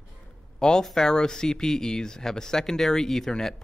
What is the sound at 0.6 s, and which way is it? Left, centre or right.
Speech, centre.